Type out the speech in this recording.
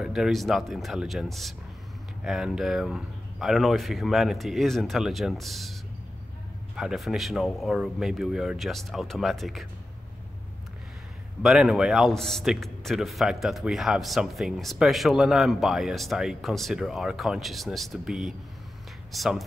There is not intelligence. And I don't know if humanity is intelligent per definition, or maybe we are just automatic. But anyway, I'll stick to the fact that we have something special, and I'm biased. I consider our consciousness to be something.